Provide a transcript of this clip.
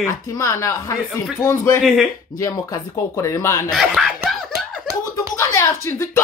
Ati: "Imana, hano simfunzwe, ngiye mu kazi ko gukorera Imana." Ubu tuvugana yashinze.